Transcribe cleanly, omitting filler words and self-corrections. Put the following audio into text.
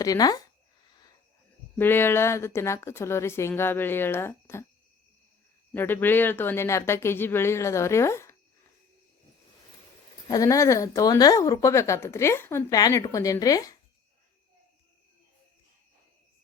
ರೀ. ಬಿಳಿ ಎಳ್ಳು ಅದು ತಿನ್ನಾಕ ಚಲೋ ರೀ, ಶೇಂಗಾ ಬಿಳಿ ಎಳ್ಳು. ನೋಡಿರಿ, ಬಿಳಿ ಎಳ್ಳು ತೊಗೊಂಡೇನಿ, ಅರ್ಧ ಕೆಜಿ ಬಿಳಿ ಎಳ್ಳು ಅದಾವ ರೀ. ಅದನ್ನು ತೊಗೊಂಡು ಹುರ್ಕೋಬೇಕಾಗ್ತೈತೆ ರೀ. ಒಂದು ಪ್ಯಾನ್ ಇಟ್ಕೊಂಡೇನಿ ರೀ.